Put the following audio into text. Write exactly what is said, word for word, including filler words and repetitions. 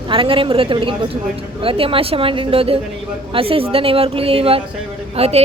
அரங்கரை முருகத்தவடிகள் போற்றி போற்றி. அகத்திய மாஷமாண்டோது அசை சித்தனைவார் குளிகைவார் அகத்தியரை.